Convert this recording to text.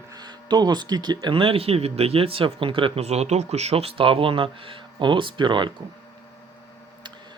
Того, скільки енергії віддається в конкретну заготовку, що вставлена в спіральку.